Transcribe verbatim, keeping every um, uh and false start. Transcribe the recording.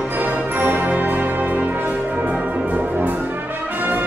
(no speech)